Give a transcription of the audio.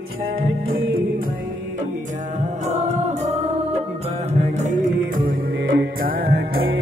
छठी मैया बहंगी उनका।